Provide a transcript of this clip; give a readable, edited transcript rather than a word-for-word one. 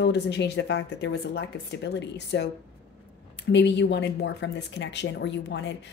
Doesn't change the fact that there was a lack of stability. So maybe you wanted more from this connection, or you wanted